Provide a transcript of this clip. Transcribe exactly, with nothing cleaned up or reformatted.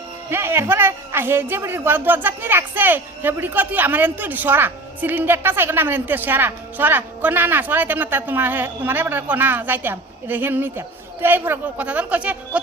হ্যাঁ, এরপরে হে যে বুড়ির ঘর দরজাত নিয়ে রাখছে, হে বুড়ি কয় তুই আমার এনতে সরা, সিলিন্ডারটা সাইকেল আমার এনতে সেরা সরা। ক না না সরাইতাম না, তা তোমার তোমার এবার ক না যাইতাম এটা হেন নিতাম। তো এই কথা যখন কইছে।